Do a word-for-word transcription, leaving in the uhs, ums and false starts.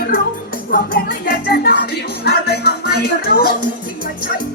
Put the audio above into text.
รู้ว่าเพลงและอยากจะได้อะไรก็ไม่รู้ที่ไม่ใช่